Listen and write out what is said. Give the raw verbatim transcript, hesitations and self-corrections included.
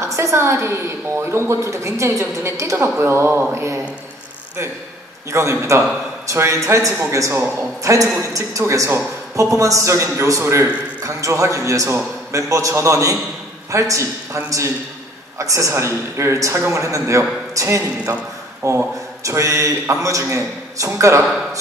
액세서리 뭐 이런 것들도 굉장히 좀 눈에 띄더라고요. 예. 네, 이건우입니다. 저희 타이틀곡에서 어, 타이틀곡인 Tick Tock에서 퍼포먼스적인 요소를 강조하기 위해서 멤버 전원이 팔찌, 반지, 액세서리를 착용을 했는데요. 체인입니다. 어, 저희 안무 중에 손가락,